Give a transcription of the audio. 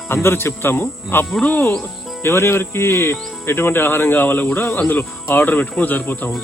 అందరూ చెప్తాము. అప్పుడు ఎవరెవరికి ఎటువంటి ఆహారం కావాలో కూడా అందులో ఆర్డర్ పెట్టుకుని సరిపోతా ఉంటుంది.